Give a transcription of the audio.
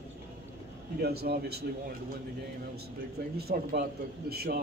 You guys obviously wanted to win the game. That was the big thing. Just talk about the shot.